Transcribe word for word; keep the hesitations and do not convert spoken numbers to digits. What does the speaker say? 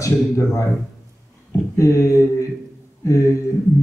In the right. Eh, eh,